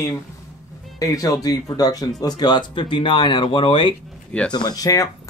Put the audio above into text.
HLD Productions. Let's go. That's 59 out of 108. Yes. It's a Machamp.